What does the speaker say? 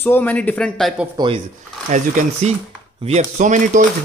So many different type of toys. As you can see, we have so many toys.